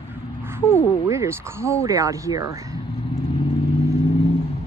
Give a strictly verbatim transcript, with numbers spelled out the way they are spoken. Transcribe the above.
Whew, it is cold out here.